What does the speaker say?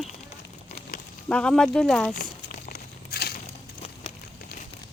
Baka madulas.